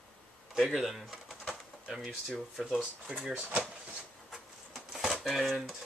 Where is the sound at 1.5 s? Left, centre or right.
Centre.